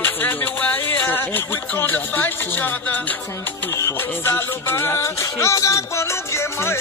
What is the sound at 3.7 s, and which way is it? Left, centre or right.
Music, left.